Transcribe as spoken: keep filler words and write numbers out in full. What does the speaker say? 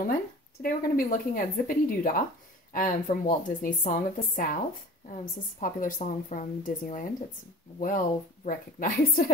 Gentlemen. Today we're going to be looking at Zip-a-Dee-Doo-Dah um, from Walt Disney's Song of the South. Um, so this is a popular song from Disneyland. It's well recognized.